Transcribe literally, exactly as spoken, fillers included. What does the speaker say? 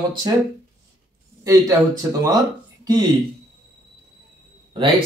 হচ্ছে এইটা হচ্ছে তোমার কি? রাইট।